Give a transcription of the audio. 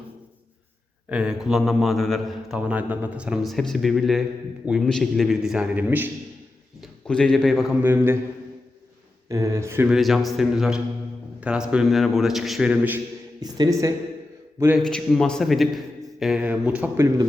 Kullanılan malzemeler, tavan aydınlatma tasarımımız hepsi birbiriyle uyumlu şekilde bir dizayn edilmiş. Kuzey cepheye bakan bölümde sürmeli cam sistemimiz var. Teras bölümlerine burada çıkış verilmiş. İstenirse buraya küçük bir masraf edip mutfak bölümünü